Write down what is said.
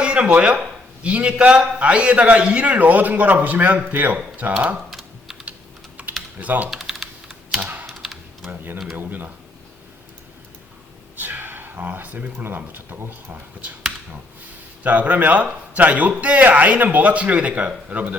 1은 뭐예요? 2니까 i에다가 2를 넣어준 거라 보시면 돼요. 자, 그래서 자, 뭐야, 얘는 왜 오류나? 자, 아, 세미콜론 안 붙였다고? 아, 그쵸. 자, 그러면 자, 요때 i는 뭐가 출력이 될까요, 여러분들?